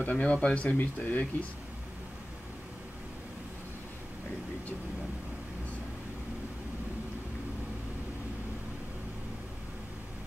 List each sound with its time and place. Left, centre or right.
0.0 s speech: left